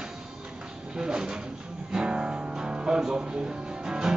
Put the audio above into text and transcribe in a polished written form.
Time's up.